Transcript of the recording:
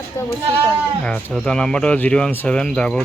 তো অবশ্যই পারবে। আচ্ছা, তার নাম্বারটা 017।